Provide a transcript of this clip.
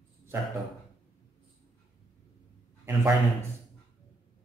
Sector and finance.